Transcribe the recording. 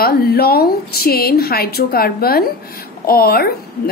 Long chain hydrocarbon or